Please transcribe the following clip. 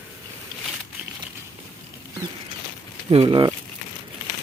এগুলো।